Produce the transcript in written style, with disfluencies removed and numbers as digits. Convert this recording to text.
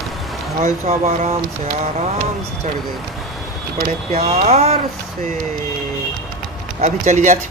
भाई साहब आराम से आराम से चढ़ गई, बड़े प्यार से। अभी चली जाती।